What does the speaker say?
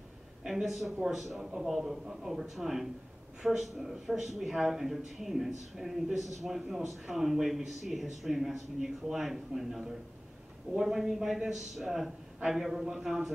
And this, of course, evolved over time. First we have entertainment, and this is one of the most common way we see history and mass media collide with one another. What do I mean by this? Have you ever gone to